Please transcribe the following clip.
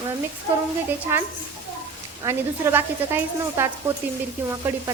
Mix करून घेते छान. आणि दुसरं बाकीचं काहीच नव्हतं आज, कोथिंबीर किंवा कढीपत्ता.